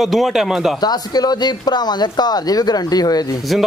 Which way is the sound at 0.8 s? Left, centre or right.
Left.